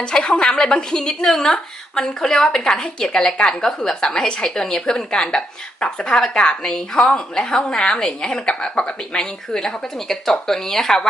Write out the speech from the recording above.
ใช้ห้องน้ำอะไรบางทีนิดนึงเนาะมันเขาเรียกว่าเป็นการให้เกียรติกันและกัน ก็คือแบบสามารถให้ใช้ตัวนี้เพื่อเป็นการแบบปรับสภาพอากาศในห้องและห้องน้ำอะไรอย่างเงี้ยให้มันกลับมาปกติมากยิ่งขึ้นแล้วเขาก็จะมีกระจกตัวนี้นะคะ